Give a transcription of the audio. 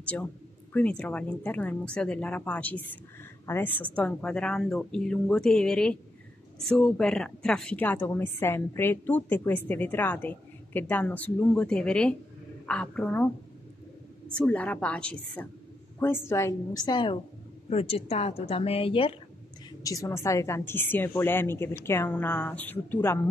Qui mi trovo all'interno del Museo dell'Ara Pacis. Adesso sto inquadrando il Lungotevere, super trafficato come sempre. Tutte queste vetrate che danno sul Lungotevere aprono sull'Ara Pacis. Questo è il museo progettato da Meyer. Ci sono state tantissime polemiche perché è una struttura